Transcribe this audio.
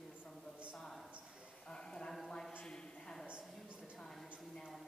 From both sides. But I would like to have us use the time between now and